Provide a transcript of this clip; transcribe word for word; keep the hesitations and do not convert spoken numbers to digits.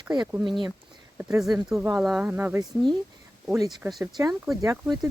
Яку мені презентувала навесні Олічка Шевченко. Дякую тобі.